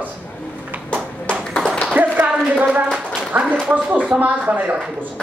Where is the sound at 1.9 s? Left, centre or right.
Right.